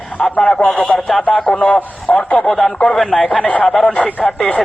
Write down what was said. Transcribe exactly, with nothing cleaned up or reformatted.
আপনারা কোনো প্রকার চাঁদা, কোনো অর্থ প্রদান করবেন না। এখানে সাধারণ শিক্ষার্থী এসে।